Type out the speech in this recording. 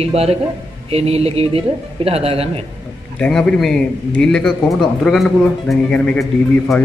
Bar එක ඒ needle එකේ විදිහට අපිට හදාගන්න වෙනවා. දැන් අපිට මේ නීඩල් එක කොහොමද අඳුරගන්න පුළුවන්? දැන් ඒ කියන්නේ මේක DB5.